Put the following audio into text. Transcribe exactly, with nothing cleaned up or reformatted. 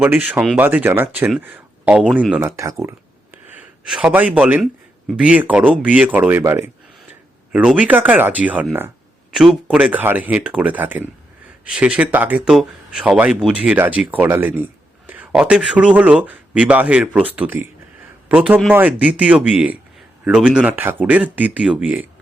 বাড়ির সংবাদে জানাচ্ছেন অবনীন্দ্রনাথ ঠাকুর। সবাই বলেন, বিয়ে করো, বিয়ে করো এবারে। রবি কাকা রাজি হন না, চুপ করে ঘাড় হেঁট করে থাকেন। শেষে তাকে তো সবাই বুঝিয়ে রাজি করালেনই। অতএব শুরু হলো বিবাহের প্রস্তুতি। প্রথম নয়, দ্বিতীয় বিয়ে, রবীন্দ্রনাথ ঠাকুরের দ্বিতীয় বিয়ে।